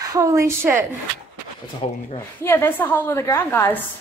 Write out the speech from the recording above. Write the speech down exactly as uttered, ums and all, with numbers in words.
Holy shit. That's a hole in the ground. Yeah, there's a hole in the ground, guys.